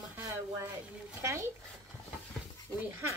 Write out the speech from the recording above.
Hairware UK. We have